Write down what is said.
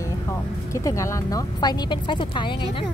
หอมคิดถึงอลันเนาะ flight นี้เป็น flight สุดท้ายยังไงนะ